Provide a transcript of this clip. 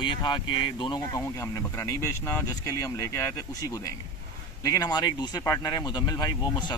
ये था कि दोनों को कहूँ कि हमने बकरा नहीं बेचना, जिसके लिए हम लेके आए थे उसी को देंगे। लेकिन हमारे एक दूसरे पार्टनर है मुजम्मिल भाई, वो मुझसे।